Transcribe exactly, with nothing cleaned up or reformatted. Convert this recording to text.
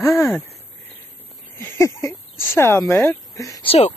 Summer. So.